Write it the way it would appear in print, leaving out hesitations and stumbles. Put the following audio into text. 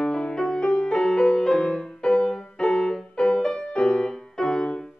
(no speech)